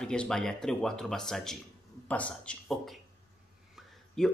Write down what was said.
Che sbaglia 3 o 4 passaggi, ok. Io